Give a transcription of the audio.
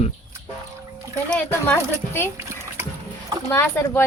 এখানে তো মাছ ধরতে, মাছ আর।